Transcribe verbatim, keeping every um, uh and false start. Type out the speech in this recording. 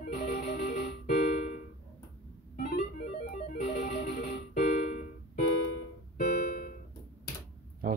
I